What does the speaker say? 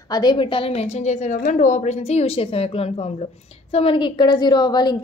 అదే పెట్టాలని మెన్షన్ చేశారు కాబట్టి మనం రో ఆపరేషన్స్ యూజ్ చేసాం ఎక్లాన్ ఫామ్లో. సో మనకి ఇక్కడ 0 అవ్వాలి.